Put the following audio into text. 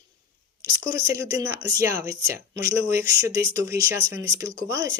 Скоро ця людина з'явиться. Можливо, якщо десь довгий час ви не спілкувалися,